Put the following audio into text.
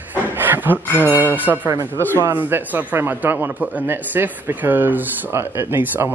Put the subframe into this one. That subframe I don't want to put in that Ceph because it needs. I